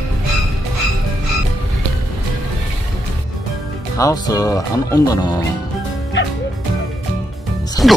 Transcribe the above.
하우스 안 온도는 3도.